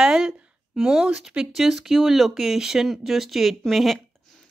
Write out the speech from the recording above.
Most picturesque location जो state में है।